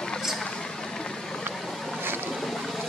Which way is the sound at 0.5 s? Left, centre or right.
Centre.